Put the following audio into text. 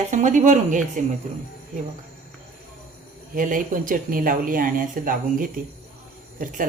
असं मध्ये भरून घ्यायचं मैत्रिणी. हे बघा, ह्यालाही पण चटणी लावली आणि असं दाबून घेते. तर चला.